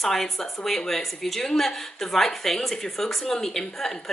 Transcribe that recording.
Science, that's the way it works. If you're doing the right things, if you're focusing on the input and